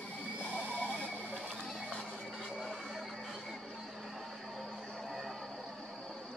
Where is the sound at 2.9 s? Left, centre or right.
Centre.